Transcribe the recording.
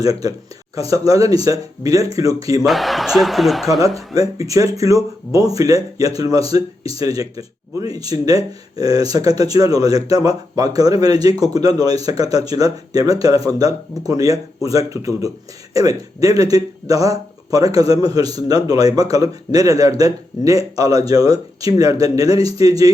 Olacaktır. Kasaplardan ise birer kilo kıyma, üçer kilo kanat ve üçer kilo bonfile yatırılması istenecektir. Bunun içinde sakatatçılar da olacaktı ama bankalara vereceği kokudan dolayı sakatatçılar devlet tarafından bu konuya uzak tutuldu. Evet, devletin daha para kazanma hırsından dolayı bakalım nerelerden ne alacağı, kimlerden neler isteyeceği.